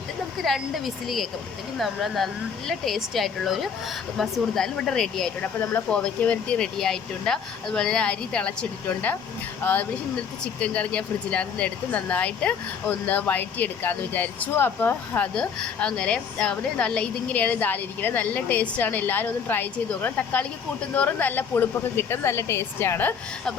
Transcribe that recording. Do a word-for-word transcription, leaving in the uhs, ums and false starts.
നമുക്ക് രണ്ട് വിസിൽ കേൾക്കുമ്പോഴത്തേക്കും നമ്മൾ നല്ല ടേസ്റ്റി ആയിട്ടുള്ളൊരു മസൂർ ദാൽ ഇവിടെ റെഡി ആയിട്ടുണ്ട്. അപ്പോൾ നമ്മൾ കോവയ്ക്ക വരട്ടി റെഡി ആയിട്ടുണ്ട്. അതുപോലെ തന്നെ അരി തിളച്ചിട്ടിട്ടുണ്ട്. പിന്നെ ഇന്നലത്തെ ചിക്കൻ കറി ഞാൻ ഫ്രിഡ്ജിനകത്ത് നിന്ന് എടുത്ത് നന്നായിട്ട് ഒന്ന് വഴറ്റിയെടുക്കാമെന്ന് വിചാരിച്ചു. അപ്പോൾ അത് അങ്ങനെ അവന് നല്ല ഇതിങ്ങനെയാണ് ദാലിരിക്കുന്നത്. നല്ല ടേസ്റ്റാണ്. എല്ലാവരും ഒന്ന് ട്രൈ ചെയ്ത് നോക്കണം. തക്കാളിക്ക് കൂട്ടുന്തോറും നല്ല പുളിപ്പൊക്കെ കിട്ടും, നല്ല ടേസ്റ്റാണ്. അപ്പോൾ.